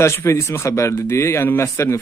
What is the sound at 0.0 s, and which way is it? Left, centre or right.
Speech, left.